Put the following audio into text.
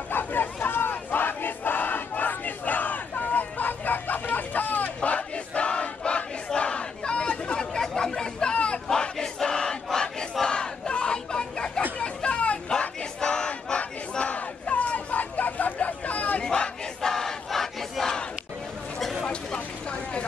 कब्रिस्तान पाकिस्तान पाकिस्तान, तालिबान का कब्रिस्तान पाकिस्तान पाकिस्तान, तालिबान का कब्रिस्तान पाकिस्तान पाकिस्तान, तालिबान का कब्रिस्तान पाकिस्तान पाकिस्तान, तालिबान का कब्रिस्तान पाकिस्तान पाकिस्तान।